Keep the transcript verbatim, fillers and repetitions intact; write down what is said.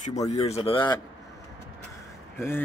Few more years out of that. Hey.